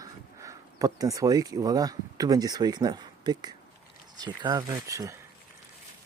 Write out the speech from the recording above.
Pod ten słoik i uwaga, tu będzie słoik na pyk. Ciekawe, czy